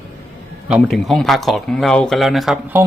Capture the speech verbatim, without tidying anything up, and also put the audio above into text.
เรามาถึงห้องพักของเรากันแล้วนะครับห้อง